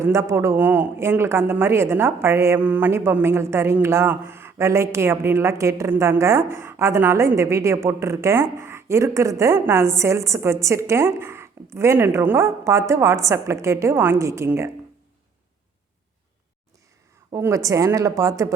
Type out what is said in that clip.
இருந்தால் போடுவோம், எங்களுக்கு அந்த மாதிரி எதுனா பழைய மணி பொம்மைகள் தரீங்களா விலைக்கு அப்படின்லாம் கேட்டிருந்தாங்க. அதனால் இந்த வீடியோ போட்டிருக்கேன். இருக்கிறத நான் சேல்ஸுக்கு வச்சுருக்கேன். வேணுன்றவங்க பார்த்து வாட்ஸ்அப்பில் கேட்டு வாங்கிக்கிங்க. உங்கள் சேனலை பார்த்து.